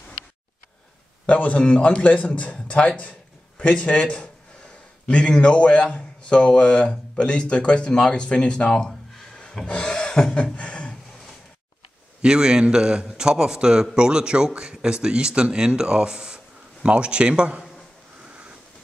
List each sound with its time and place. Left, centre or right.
1.2 s a man's voice: left
9.7 s filing: centre
10.3 s beatboxing: left
12.2 s a man's voice: centre